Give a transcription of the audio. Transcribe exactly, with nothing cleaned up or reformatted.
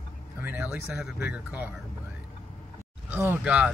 I mean, at least I have a bigger car, but... Oh, God.